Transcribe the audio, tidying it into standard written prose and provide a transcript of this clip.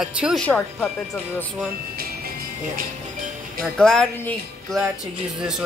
Two shark puppets of this one. Yeah. I'm gladly glad to use this one.